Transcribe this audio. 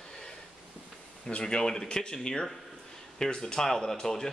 As we go into the kitchen here, here's the tile that I told you.